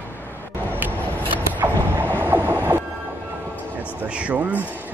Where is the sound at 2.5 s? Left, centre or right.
Right.